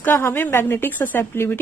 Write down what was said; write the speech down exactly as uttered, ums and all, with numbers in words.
का हमें magnetic susceptibility.